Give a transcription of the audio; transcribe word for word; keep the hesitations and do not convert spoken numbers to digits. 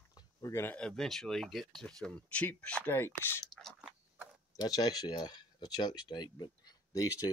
We're gonna eventually get to some cheap steaks. That's actually a, a chuck steak, but these two.